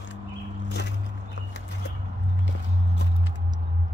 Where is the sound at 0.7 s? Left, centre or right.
Left.